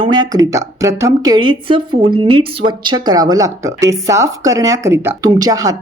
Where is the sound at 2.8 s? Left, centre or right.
Centre.